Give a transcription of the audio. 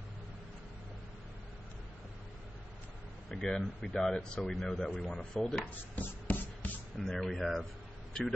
Again, we dot it so we know that we want to fold it. And there we have two